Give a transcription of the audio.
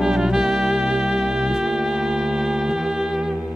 (no speech)